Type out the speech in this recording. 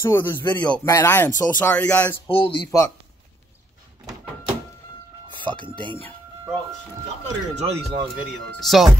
Two of this video. Man, I am so sorry, guys. Holy fuck. Fucking thing. Bro, y'all better enjoy these long videos. So,